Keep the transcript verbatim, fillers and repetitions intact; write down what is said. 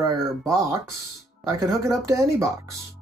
Dryer box, I could hook it up to any box.